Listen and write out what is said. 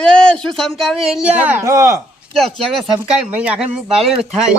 એ શું સમકાવી એલ્યા? ઉઠો. કે ચેડે સમકાઈ મહી નાખે હું બારે થાય.